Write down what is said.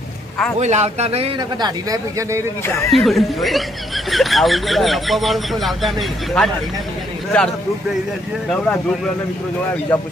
કોઈ લાવતા નહીં, નકર દાઢીના પૈસા નહીં રે બીજા. આવું છે. ગપ્પા મારું, કોઈ લાવતા નહીં. દાઢીના પૈસા નહીં. ચાર ધૂપ રહી રહ્યા છે. નવરા ધૂપ અને મિત્રો, જોવા વિજાપુર.